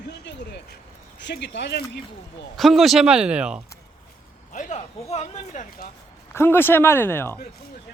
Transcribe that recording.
현재 그래. 새끼 다 잡히고 뭐. 큰 거 세 마리네요. 아니다. 그거 안 납니다니까. 큰 거 세 마리네요. 그래, 큰 거.